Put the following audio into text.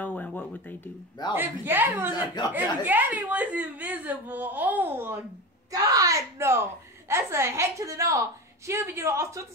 And what would they do? If Gabby was invisible, oh my God, no. That's a heck to the no. She would be doing all sorts of